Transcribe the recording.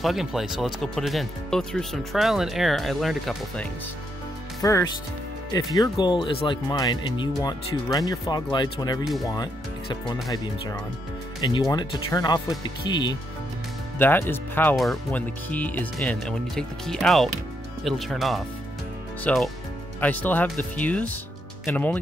Plug and play, so let's go put it in. Go through some trial and error, I learned a couple things. First, if your goal is like mine and you want to run your fog lights whenever you want, except when the high beams are on, and you want it to turn off with the key, that is power when the key is in, and when you take the key out, it'll turn off. So I still have the fuse, and I'm only